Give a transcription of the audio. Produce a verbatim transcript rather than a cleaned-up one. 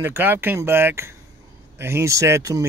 The cop came back and he said to me,